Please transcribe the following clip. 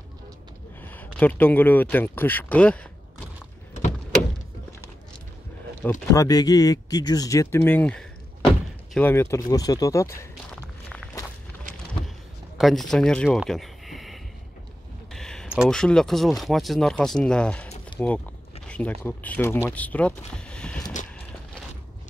Төрт дөңгөлөгү тең кышкы. Пробеги 207 000 километрди көрсөтүп атат. Кондиционер жок экен. Ушул эле кызыл Матиздин аркасында ушундай көк түстөгү Матиз турат.